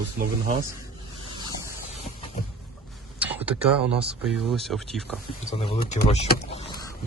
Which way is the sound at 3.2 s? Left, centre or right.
Centre.